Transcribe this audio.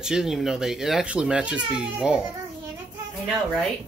She didn't even know it actually matches the wall. I know, right?